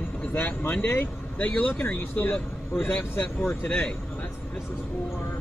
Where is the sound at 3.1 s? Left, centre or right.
Left.